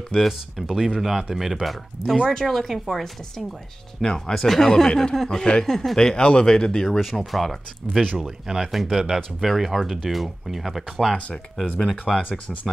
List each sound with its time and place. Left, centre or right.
0.1 s speech: centre
7.0 s speech: centre
8.2 s speech: centre